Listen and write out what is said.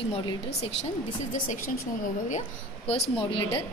Demodulator section. This is the section shown over here, pulse modulator.